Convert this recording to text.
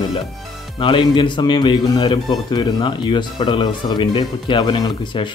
നാളെ ഇന്ത്യൻ സമയം വൈകുന്നേരം പുറത്തുവരുന്ന US federal റിസർവിന്റെ പ്രഖ്യാപനങ്ങൾക്ക് ശേഷം.